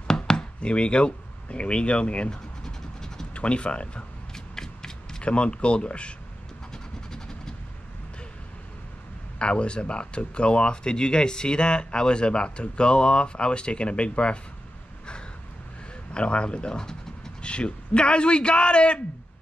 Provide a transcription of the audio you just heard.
Here we go. Here we go, man. 25. Come on, Gold Rush. I was about to go off. Did you guys see that? I was about to go off. I was taking a big breath. I don't have it though. Shoot. Guys, we got it!